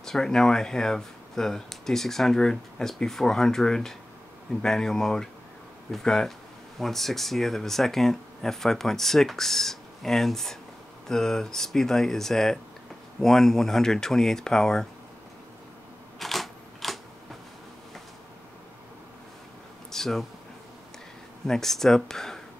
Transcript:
So right now I have the D600, SB400 in manual mode. We've got 1/60th of a second at 5.6, and the speedlight is at 1/128th power. So next up,